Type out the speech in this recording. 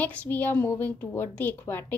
Next, we are moving toward the aquatic.